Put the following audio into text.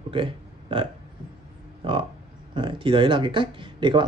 Ok, đấy. Đó. Đấy, thì đấy là cái cách để các bạn.